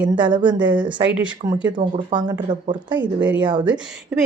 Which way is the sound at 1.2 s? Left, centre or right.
Centre.